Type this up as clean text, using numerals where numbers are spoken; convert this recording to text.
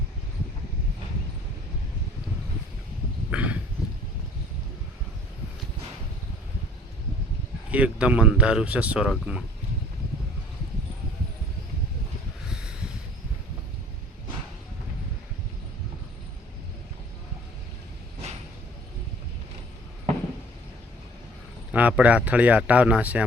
એકદમ અંધારું છે સ્વર્ગમાં. આપણે આ થળિયા હટાવના છે.